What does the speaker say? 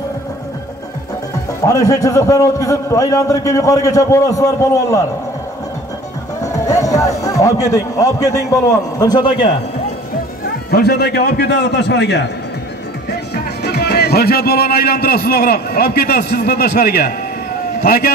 Ana shu chiziqdan o'tkazib, aylantirib kelib yuqorigacha borasizlar polvonlar. Olib keting, olib keting polvon. Dilshod aka. Dilshod aka olib ketadi tashqariga. Dilshod polvon aylantirasiz uzoqroq. Olib ketasiz chiziqdan tashqariga. Taka.